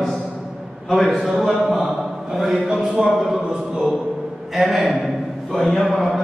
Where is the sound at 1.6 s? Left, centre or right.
Centre.